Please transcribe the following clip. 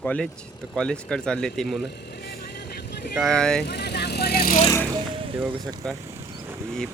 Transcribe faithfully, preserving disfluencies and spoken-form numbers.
College, तर कॉलेजकडे चालले ते मुलं. तर काय ते बघू शकता ही.